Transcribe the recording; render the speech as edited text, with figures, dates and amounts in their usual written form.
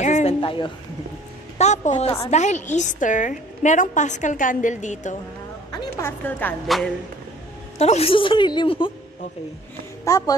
Suspend tayo. Tapos, dahil Easter, merong Paschal candle dito. Ano yung Paschal candle? Tanong mo sa sarili mo. Okay. Tapos,